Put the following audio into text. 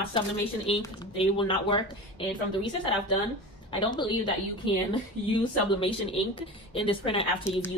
Sublimation ink, they will not work. And from the research that I've done, I don't believe that you can use sublimation ink in this printer after you've used.